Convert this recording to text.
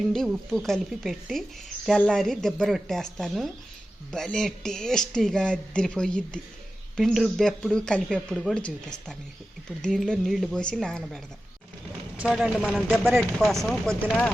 పిండి ఉప్పు కలిపి పెట్టి తెల్లారి దిబ్బ రొట్టేస్తాను. భలే టేస్టీగా అదిరిపోయిద్ది. పిండి రుబ్బేప్పుడు కలిపేప్పుడు కూడా చూపిస్తాను మీకు. ఇప్పుడు దీనిలో నీళ్లు పోసి నానబెడదాం. చూడండి, మనం దిబ్బరొట్టె కోసం పొద్దున.